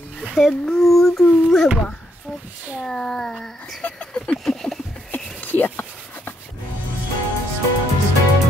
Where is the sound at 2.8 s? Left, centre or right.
Centre.